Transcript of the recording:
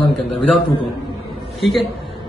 के अंदर without proton, ठीक है।